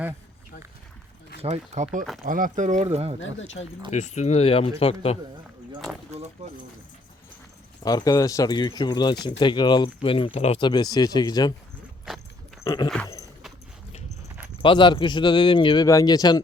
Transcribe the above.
Çay kapı anahtarı orada. Evet. Nerede çay bilmiyorum. Üstünde ya, mutfakta. Ya. O yandaki dolap var ya orada. Arkadaşlar, yükü buradan şimdi tekrar alıp benim tarafta besiye çekeceğim. Pazar kuşu da dediğim gibi ben geçen